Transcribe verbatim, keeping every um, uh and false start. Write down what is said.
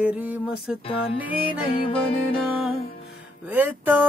मस्तानी नहीं बनना वे तो।